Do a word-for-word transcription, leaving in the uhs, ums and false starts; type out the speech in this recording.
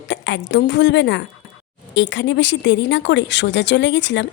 একদম ভুলবে না। এখানে বেশি দেরি না করে সোজা চলে গেছিলাম।